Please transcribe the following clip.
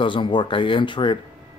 Doesn't work. I enter it.